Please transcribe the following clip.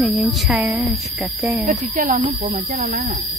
Nws ntshai tsis kam caij. Koj tsis caij los hnub puav mam caij los na.